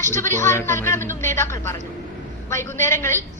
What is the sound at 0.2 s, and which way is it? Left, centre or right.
A woman's voice, centre.